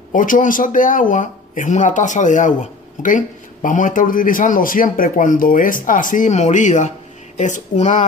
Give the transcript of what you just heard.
8 onzas de agua es una taza de agua, ¿ok? Vamos a estar utilizando siempre cuando es así molida, es una.